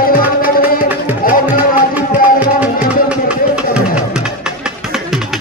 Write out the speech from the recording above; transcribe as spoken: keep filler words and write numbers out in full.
पहलवान का और राजीव पहलवान हिमाचल प्रदेश का है।